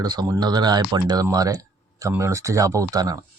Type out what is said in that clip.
സമുന്നതരായ പണ്ഡിതന്മാരെ കമ്മ്യൂണിസ്റ്റ് ചാപ്പ കുത്താനാണ്.